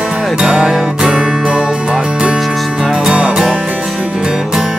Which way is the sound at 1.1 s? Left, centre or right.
Right.